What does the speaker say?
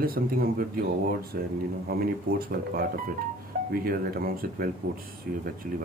Tell us something about the awards and how many ports were part of it. We hear that amongst the 12 ports you have actually